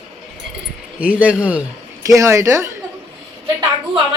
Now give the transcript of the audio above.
এই দেখো, কে হয় এটা? টাকু।